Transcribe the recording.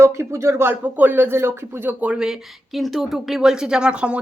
লক্ষ্মী পুজোর গল্প করলো যে লক্ষ্মী পুজো করবে, কিন্তু টুকলি বলছে যে আমার ক্ষমতা।